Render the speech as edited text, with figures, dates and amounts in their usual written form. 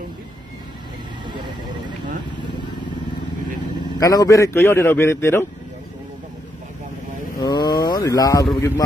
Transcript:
Kanang ubirit ko yo, di na ubirit di daw. Oh, nilaab ra gyud.